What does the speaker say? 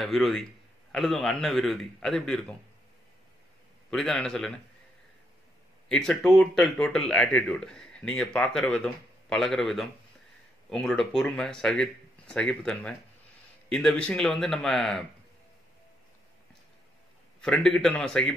விரோதி அல்லது உங்கள் அண்ணன் விரோதி, அது எப்படி இருக்கும்? புரியுதா நான் என்ன சொல்லேன்னு? It's a total attitude. நீங்கள் பார்க்குற விதம், பழகிற விதம், உங்களோட பொறுமை, சகிப்புத்தன்மை, இந்த விஷயங்களை வந்து நம்ம ஃப்ரெண்டுக்கிட்ட நம்ம சகிப்பு.